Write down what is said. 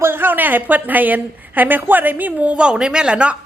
บิ่งเฮาแน่ ให้เพิ่น ให้แม่ครัวได้มีหมู่เว้าแน่แม่นล่ะเนาะ